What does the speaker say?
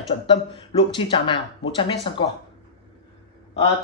Chuẩn tâm, lụm chim chào mào, 100m săn cò.